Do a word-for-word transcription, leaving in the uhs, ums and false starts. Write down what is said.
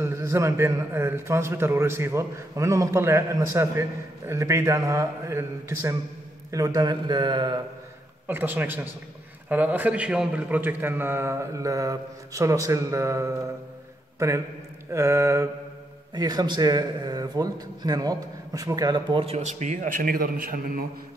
الزمن بين ال transmitter وال receiver، ومنه بنطلع المسافة اللي بعيدة عنها الجسم اللي قدام ال ultrasonic sensor. هلا آخر شيء هون بال project عندنا ال solar cell panel، هي خمسة فولت اثنين واط، مشبوكة على port USB عشان نقدر نشحن منه.